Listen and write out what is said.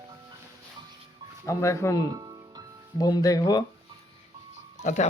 আমরা এখন বোম দেখবো। আচ্ছা।